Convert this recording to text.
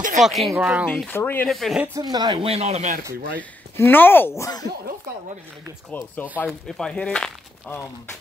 Fucking ground. D3, and if it hits him, then I win automatically, right? No. He'll start running if it gets close. So if I hit it,